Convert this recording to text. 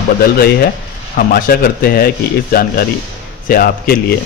बदल रही है। हम आशा करते हैं कि इस जानकारी से आपके लिए।